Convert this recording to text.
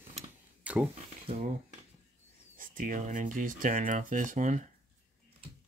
Cool. Cool. Steel Energy starting off this one.